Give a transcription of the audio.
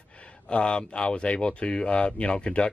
I was able to, conduct